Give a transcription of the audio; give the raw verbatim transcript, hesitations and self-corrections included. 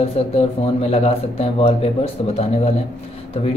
कर सकते हैं और फ़ोन में लगा सकते हैं वॉलपेपर्स, तो बताने वाले हैं। तो वीडियो।